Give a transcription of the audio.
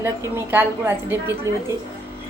की मी काल गुळाची ढेप घेतली होती.